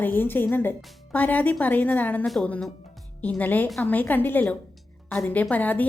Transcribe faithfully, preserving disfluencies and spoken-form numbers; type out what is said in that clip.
പറയുകയും ചെയ്യുന്നുണ്ട്. പരാതി പറയുന്നതാണെന്ന് തോന്നുന്നു. ഇന്നലെ അമ്മയെ കണ്ടില്ലല്ലോ, അതിന്റെ പരാതി.